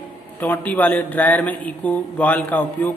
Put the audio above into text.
टोंटी वाले ड्रायर में इको बॉल का उपयोग।